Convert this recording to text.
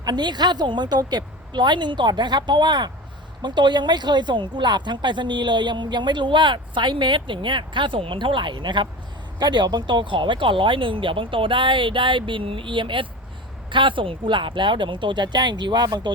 อันนี้ค่าส่งบางโตเก็บ100ก่อนนะครับ เพราะว่า บางโตยังไม่เคยส่งกุหลาบทางไปรษณีย์เลยยังไม่รู้ว่าไซส์เมตรอย่างเงี้ยค่าส่งมันเท่าไหร่นะครับ ก็เดี๋ยวบางโตขอไว้ก่อน100เดี๋ยวบางโตได้บิล EMS ค่าส่งกุหลาบแล้วเดี๋ยวบางโตจะแจ้งทีว่าบางโต